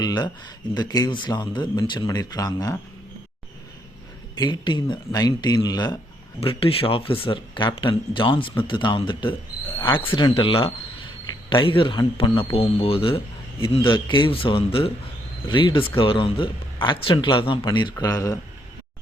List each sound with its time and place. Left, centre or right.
0.0 s speech: centre
4.4 s speech: centre